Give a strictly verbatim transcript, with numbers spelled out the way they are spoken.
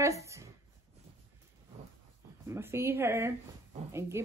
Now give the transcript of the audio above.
First, I'm gonna feed her and get.